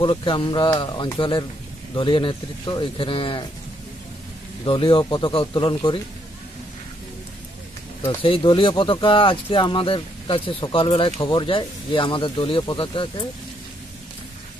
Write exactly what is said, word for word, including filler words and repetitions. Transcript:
উপলক্ষে আমরা অঞ্চলের দলীয় নেতৃত্ব এখানে দলীয় পতাকা উত্তোলন করি। তো সেই দলীয় পতাকা আজকে আমাদের কাছে সকালবেলায় খবর যায় যে আমাদের দলীয় পতাকাকে।